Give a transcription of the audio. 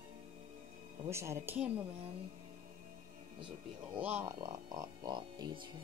I wish I had a cameraman. This would be a lot, lot, lot, lot easier.